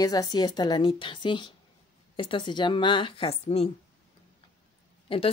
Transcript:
Es así esta lanita, ¿sí? Esta se llama jazmín. Entonces